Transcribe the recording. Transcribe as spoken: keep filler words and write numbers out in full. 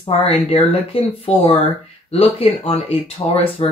And they're looking for, looking on a Taurus.